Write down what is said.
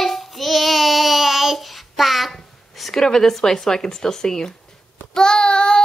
Scoot over this way so I can still see you.